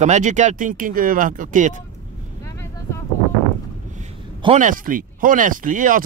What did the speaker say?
A Magical Thinking, két. Nem ez az a Honestly, az.